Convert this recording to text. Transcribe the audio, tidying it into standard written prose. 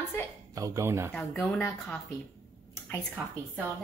It? Dalgona. Dalgona coffee. Iced coffee. So.